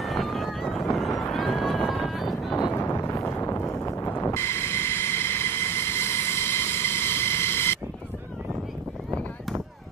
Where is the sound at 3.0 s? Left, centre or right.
Left.